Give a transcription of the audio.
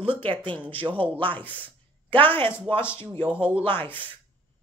Look at things your whole life. God has watched you your whole life.